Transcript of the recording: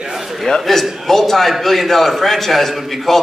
Yep. This multi-billion-dollar franchise would be called